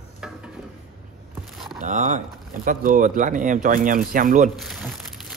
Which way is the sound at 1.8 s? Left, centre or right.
Right.